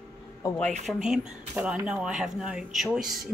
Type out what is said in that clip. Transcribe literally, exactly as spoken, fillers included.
away from him, but I know I have no choice.